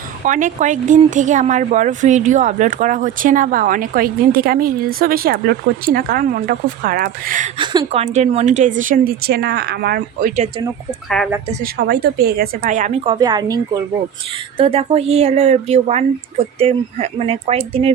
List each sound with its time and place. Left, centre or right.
0.3 s speech: right
7.6 s speech: centre
11.2 s speech: centre
11.6 s speech: right
13.1 s speech: centre
14.6 s speech: right